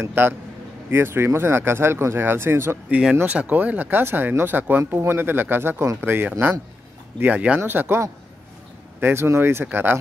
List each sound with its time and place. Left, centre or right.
0.2 s speech: right
2.9 s speech: centre
3.3 s speech: right
9.0 s speech: right